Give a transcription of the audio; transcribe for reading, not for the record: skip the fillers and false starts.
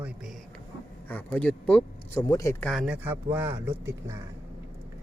อยๆเบรก พอหยุดปุ๊บ สมมุติเหตุการณ์นะครับว่ารถติดนาน